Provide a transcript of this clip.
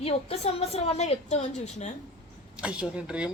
ఈ ఒక్క సంవత్సరం అన్నా చెప్తామని చూసిన. అయ్యో, నేను డ్రీమ్.